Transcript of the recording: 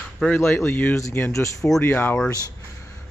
Very lightly used, again, just 40 hours.